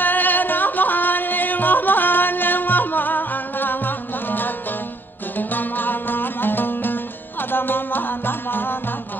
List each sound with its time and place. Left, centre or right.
0.0 s music: left